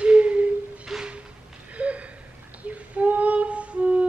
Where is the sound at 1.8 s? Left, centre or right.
Right.